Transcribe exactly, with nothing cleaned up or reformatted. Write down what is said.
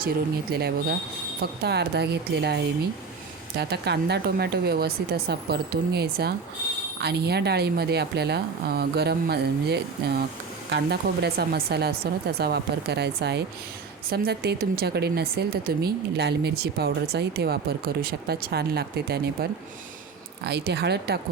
चिरून घेतलेला आहे बघा, फक्त अर्धा घेतलेला आहे मी. तर आता कांदा टोमॅटो व्यवस्थित असा परतून घ्यायचा आणि ह्या डाळीमध्ये आपल्याला गरम म्हणजे कांदा खोबऱ्याचा मसाला असतो ना, त्याचा वापर करायचा आहे. समजा ते तुमच्याकडे नसेल तर तुम्ही लाल मिरची पावडरचाही इथे वापर करू शकता, छान लागते त्याने पण. इथे हळद टाकून.